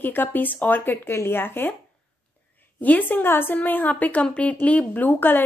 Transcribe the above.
का पीस और कट कर लिया है। ये सिंहासन मैं यहाँ पे completely blue colour.